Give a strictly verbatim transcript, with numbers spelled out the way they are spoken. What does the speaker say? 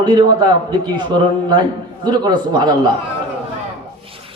অলির কথা আপনি কি স্মরণ নাই? দূরে করে সুবহানাল্লাহ।